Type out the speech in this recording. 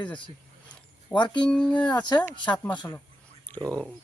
যাচ্ছি। ওয়ার্কিং আছে 7 মাস হলো। তো।